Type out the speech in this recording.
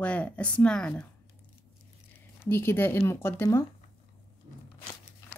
وأسماعنا. دي كده المقدمة.